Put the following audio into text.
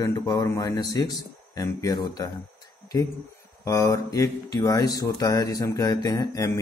10⁻⁶ ampere होता है। ठीक, और एक डिवाइस होता है जिसे हम क्या कहते हैं,